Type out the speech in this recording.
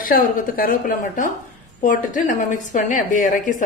ஒரு கொத்து கருவேப்பிலை மட்டும் போட்டுட்டு நம்ம மிக்ஸ் பண்ணி அப்படியே இறக்கி.